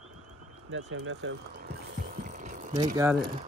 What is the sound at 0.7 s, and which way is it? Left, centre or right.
Speech, right.